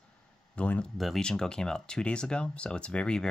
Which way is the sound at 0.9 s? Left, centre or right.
Centre.